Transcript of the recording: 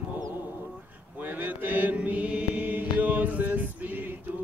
Muévete en mí, Dios Espíritu.